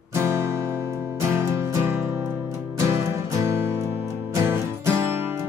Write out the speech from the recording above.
(no speech)